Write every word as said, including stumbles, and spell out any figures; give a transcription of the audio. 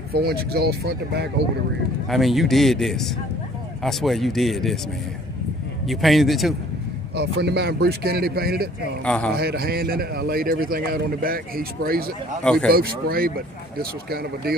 Four inch exhaust front to back, over the rear. I mean, you did this. I swear you did this, man. You painted it too? A friend of mine, Bruce Kennedy, painted it. Um, Uh-huh. I had a hand in it. I laid everything out on the back. He sprays it. Okay. We both spray, but this was kind of a deal.